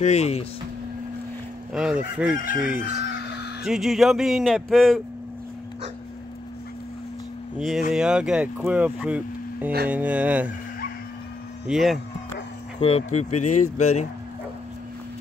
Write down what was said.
Trees. Oh, the fruit trees. Juju, don't be eating that poop. Yeah, they all got quail poop. And, yeah, quail poop it is, buddy.